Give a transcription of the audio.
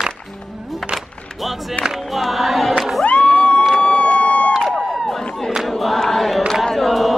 Once in a while. Once in a while I